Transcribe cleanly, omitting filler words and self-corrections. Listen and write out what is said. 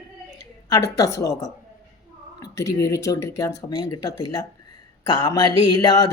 അടുത്ത ശ്ലോകം. ഒത്തിരി വിവരിച്ചുകൊണ്ടിരിക്കാൻ സമയം കിട്ടത്തില്ല. കാമലീലാ.